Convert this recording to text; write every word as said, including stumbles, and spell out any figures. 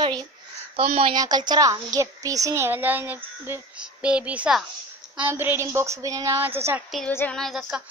കഴിയും. അപ്പോൾ മൊയ്ന കൾച്ചറാ, ഗപ്പീസിനെ, വല്ല ബേബീസാ, ബ്രീഡിങ് ബോക്സ്, പിന്നെ ഞാൻ മറ്റേ ചട്ടിയിൽ വെച്ചേക്കണ ഇതൊക്കെ.